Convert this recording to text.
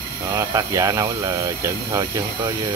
Đó, tác giả nói là chuẩn thôi chứ không có.